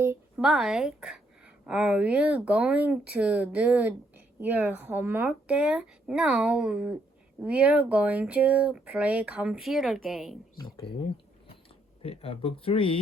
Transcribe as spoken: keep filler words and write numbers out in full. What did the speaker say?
Mike, are you going to do your homework there? No, we're going to play computer games. Okay. Uh, book three.